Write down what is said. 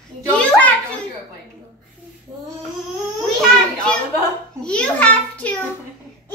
You have to. Don't do it, Blake. We have to. All of them? You have to.